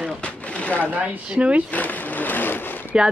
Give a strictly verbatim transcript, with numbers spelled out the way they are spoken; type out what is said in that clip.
Snoeit. Ja,